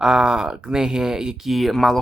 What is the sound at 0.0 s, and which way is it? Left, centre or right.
Speech, centre.